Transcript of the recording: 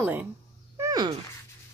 Hmm.